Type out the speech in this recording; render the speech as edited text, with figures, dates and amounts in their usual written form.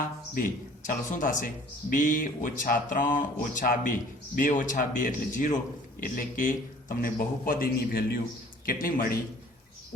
બે. ચાલો, શું થશે? 2 ઓછા 3 ઓછા 2, 2 ઓછા 2 એટલે 0. એટલે કે તમને બહુપદીની વેલ્યુ કેટલી મળી?